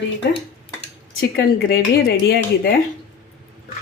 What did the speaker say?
ಈಗ chicken gravy ರೆಡಿಯಾಗಿದೆ.